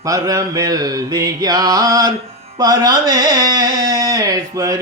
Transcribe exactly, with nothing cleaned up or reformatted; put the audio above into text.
பரமெல்லியார் Parameswari.